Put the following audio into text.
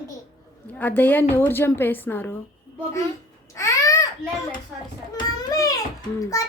ఆ దయ్యాన్ని ఎవరు చంపేసినారు? లేదు, సారీ సారీ.